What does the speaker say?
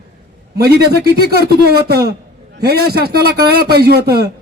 म्हणजे त्याचं किती कर्तृत्व होतं हे या शासनाला कळायला पाहिजे होतं.